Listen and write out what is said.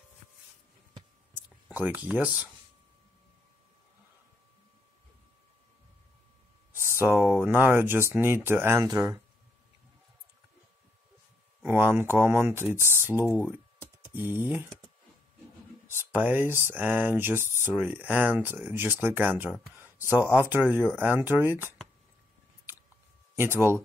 Click yes. So now you just need to enter one command, it's slew e space and just 3, and just click enter. So after you enter it, it will